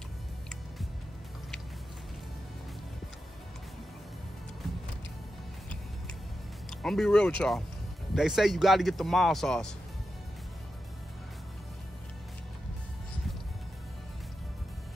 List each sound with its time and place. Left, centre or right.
6.7 s speech: centre